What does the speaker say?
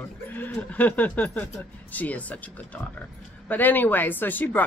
She is such a good daughter. But anyway, so she brought